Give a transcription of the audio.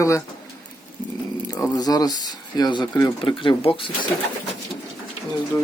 Але зараз я закрив, прикрив бокси всі. Гніздові.